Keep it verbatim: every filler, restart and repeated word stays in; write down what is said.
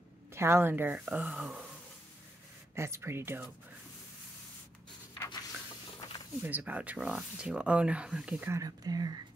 Calendar. Oh, that's pretty dope. It was about to roll off the table. Oh no, look, it got up there.